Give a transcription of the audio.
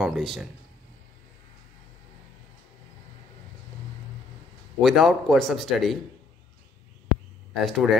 Foundation. Without Quadcept Study, a student